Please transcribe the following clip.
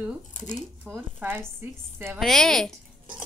2 3 4 5 6 7 अरे। 8।